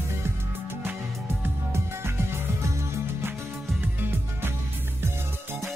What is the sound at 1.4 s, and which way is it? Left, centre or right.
Music, right.